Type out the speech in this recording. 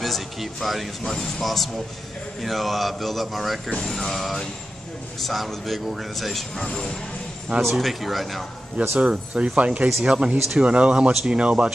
Busy, keep fighting as much as possible. You know, build up my record and sign with a big organization. Not real picky right now. Yes, sir. So you're fighting Casey Huffman. He's 2-0. How much do you know about